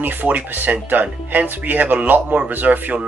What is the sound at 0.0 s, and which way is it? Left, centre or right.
Speech, right.